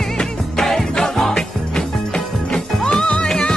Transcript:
Praise the Lord. Oh, yeah.